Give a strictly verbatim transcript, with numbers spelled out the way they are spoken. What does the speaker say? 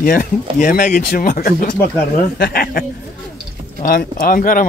Ye- yemek için bak. Çubuk makarna. An- Ankara.